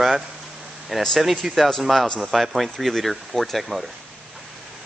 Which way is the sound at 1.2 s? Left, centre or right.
Centre.